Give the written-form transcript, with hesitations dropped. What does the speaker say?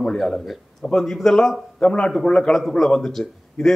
மொழியாளர்கள். அப்போ இதெல்லாம் தமிழ்நாட்டுக்குள்ள களத்துக்குள்ள வந்துட்டு. இதே.